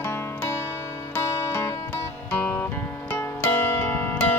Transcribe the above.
(no speech)